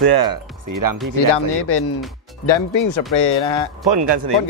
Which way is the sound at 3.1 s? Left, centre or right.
Left.